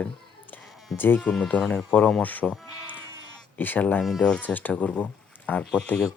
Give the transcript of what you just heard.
যে কোনো ধরনের পরামর্শ ইনশাল্লাহ আমি দেওয়ার চেষ্টা করব। আর প্রত্যেকের।